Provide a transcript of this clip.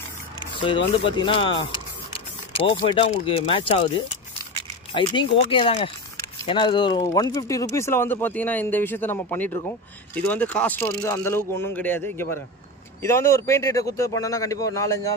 So இது வந்து பார்த்தீங்கன்னா பர்ஃபெக்டாக உங்களுக்கு மேட்ச் ஆகுது. I think okay தாங்க. ஏன்னா இது ஒரு 150 ருபீஸில் வந்து பார்த்தீங்கன்னா இந்த விஷயத்தை நம்ம பண்ணிகிட்ருக்கோம். இது வந்து காஸ்ட் வந்து அந்தளவுக்கு ஒன்றும் கிடையாது. இங்கே பாருங்கள், இதை வந்து ஒரு பெயிண்ட் ரேட்டை கொடுத்து பண்ணோன்னா கண்டிப்பாக ஒரு 4-5 நாள்.